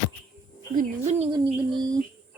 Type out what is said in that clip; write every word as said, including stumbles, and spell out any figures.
Gunni Gunni Gunni Gunni.